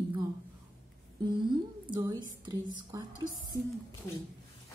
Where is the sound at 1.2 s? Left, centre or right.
Centre.